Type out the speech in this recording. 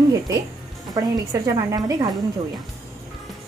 घेते. आपण हे मिक्सरच्या भांड्यामध्ये घालून घेऊया.